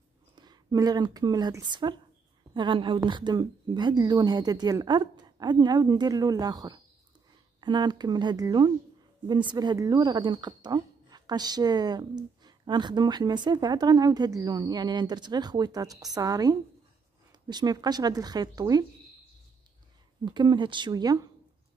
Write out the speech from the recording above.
ملي غنكمل هاد الصفر غنعاود نخدم بهاد اللون هذا ديال الأرض، عاد نعاود ندير اللون الآخر. أنا غنكمل هاد اللون. بالنسبة لهاد اللون غادي نقطعو حقاش غنخدم واحد المسافة عاد غنعاود هاد اللون. يعني أنا درت غير خويطات قصارين باش ما يبقاش غادي الخيط طويل. نكمل هاد شوية.